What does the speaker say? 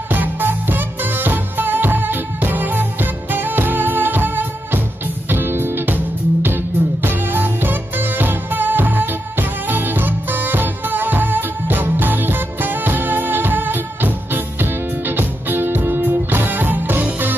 (no speech)